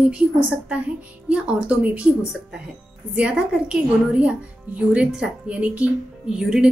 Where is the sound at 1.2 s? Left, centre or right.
Right.